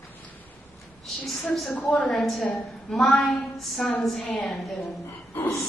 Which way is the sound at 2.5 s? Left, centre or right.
Centre.